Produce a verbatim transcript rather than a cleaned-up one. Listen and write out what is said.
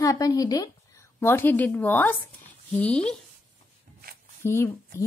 Happened he did? What he did was he he he.